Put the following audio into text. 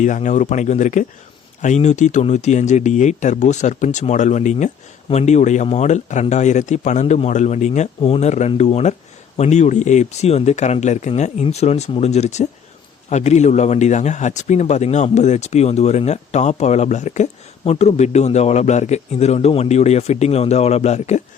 தாங்க விற்பனைக்கு வந்திருக்கு. 595 DI turbo Sarpanch model வண்டிங்க. வண்டியுடைய மாடல் 2012 மாடல் வண்டிங்க. ஓனர் ரெண்டு ஓனர். வண்டியுடைய எஃப்சி வந்து கரண்ட்டில் இருக்குங்க. இன்சூரன்ஸ் முடிஞ்சிருச்சு. அக்ரியில் உள்ள வண்டி தாங்க. ஹெச்பின்னு பார்த்தீங்கன்னா 50 ஹெச்பி வந்து வருங்க. டாப் அவைலபிளாக இருக்குது மற்றும் பெட்டு வந்து அவைலபிளாக இருக்குது. இது ரெண்டும் வண்டியுடைய ஃபிட்டிங்கில் வந்து அவைலபிளாக இருக்குது.